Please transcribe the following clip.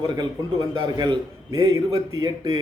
அவர்கள் கொண்டு வந்தார்கள். மே 28.